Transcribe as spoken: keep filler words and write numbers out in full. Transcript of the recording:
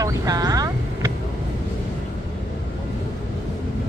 우리가.